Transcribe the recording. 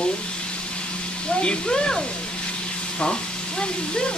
With room. Huh? With room.